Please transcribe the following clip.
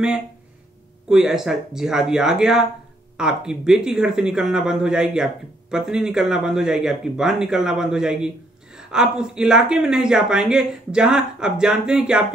में कोई ऐसा जिहादी आ गया, आपकी बेटी घर से निकलना बंद हो जाएगी, आपकी पत्नी निकलना बंद हो जाएगी, आपकी बहन निकलना बंद हो जाएगी। आप उस इलाके में नहीं जा पाएंगे जहां आप जानते हैं कि आपके।